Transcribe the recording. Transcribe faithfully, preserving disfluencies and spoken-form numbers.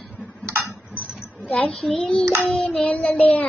Guys, lilin.